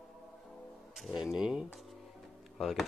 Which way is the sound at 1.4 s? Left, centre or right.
Centre.